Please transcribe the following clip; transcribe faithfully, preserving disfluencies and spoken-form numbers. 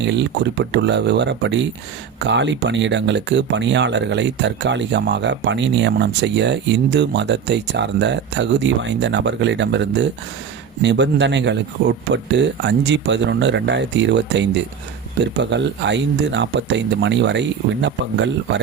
குறிப்பிட்டுள்ள விவரப்படி காலி பணியிடங்களுக்கு பணியாளர்களை தற்காலிகமாக பணி நியமனம் செய்ய இந்து மதத்தைச் சார்ந்த தகுதி வாய்ந்த நபர்களிடமிருந்து நிபந்தனைகளுக்கு உட்பட்டு அஞ்சு பதினொன்று ரெண்டாயிரத்தி இருபத்தைந்து பிற்பகல் ஐந்து நாற்பத்தைந்து மணி வரை விண்ணப்பங்கள் வர.